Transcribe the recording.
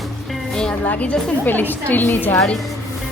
અહીંયા લાગી જશે ને પેલી સ્ટીલની જાળી.